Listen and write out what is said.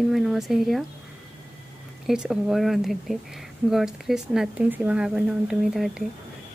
In my nose area, it's over on that day. God's grace, nothing happened on to me that day.